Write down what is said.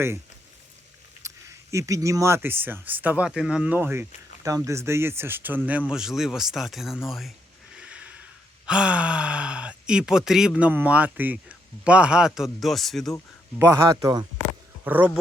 І підніматися, вставати на ноги там, де здається, що неможливо стати на ноги. І потрібно мати багато досвіду, багато роботи.